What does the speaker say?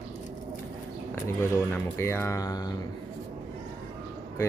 Đấy, thì vừa rồi là một cái cây.